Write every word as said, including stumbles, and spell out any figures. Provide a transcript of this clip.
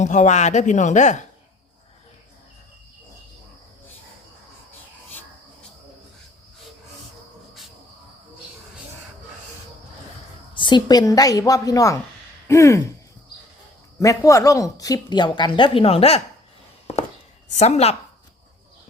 ภาวาเด้อพี่น้องเด้อ สิเป็นได้บ่พี่น้อง แม่ครัวลงคลิปเดียวกันเด้อพี่น้องเด้อ สำหรับ